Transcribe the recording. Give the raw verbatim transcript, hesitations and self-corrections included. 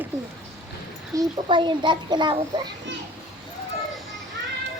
E पप्पा ये दाँत केना आबै छै?